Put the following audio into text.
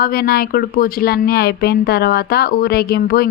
వినాయకుడు పూజలన్నీ అయిపోయిన తర్వాత ఊరేగింపు.